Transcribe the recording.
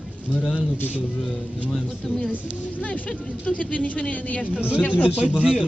Ми реально тут вже не маємо сил. Утомилися. Ну, не знаю, що тобі, тут я тобі нічого не я ж кажу. Ще тим більше багато.